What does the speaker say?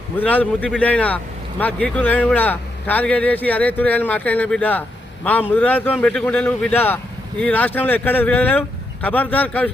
ముదిరాజు ముద్దు బిడ్డ అయినా మా గీకు రవిని కూడా టార్గెట్ చేసి అరే తురే అని మాట్లాడిన బిడ్డ, మా ముదిరాజుతో పెట్టుకుంటే నువ్వు బిడ్డ ఈ రాష్ట్రంలో ఎక్కడ తిరగలేవు. ఖబర్దార్.